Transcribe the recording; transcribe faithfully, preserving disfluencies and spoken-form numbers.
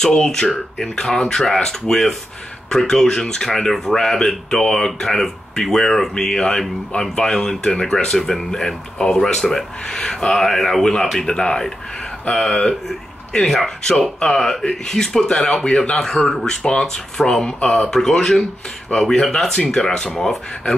Soldier, in contrast with Prigozhin's kind of rabid dog, kind of beware of me, I'm I'm violent and aggressive and, and all the rest of it, uh, and I will not be denied. Uh, anyhow, so uh, he's put that out. We have not heard a response from uh, Prigozhin. Uh, we have not seen Gerasimov, and